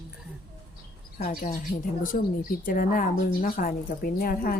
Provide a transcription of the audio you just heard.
ค่ะ ค่ะก็ให้ท่านผู้ชมนี่พิจารณาเบิ่งเนาะค่ะนี่ก็เป็นแนวทาง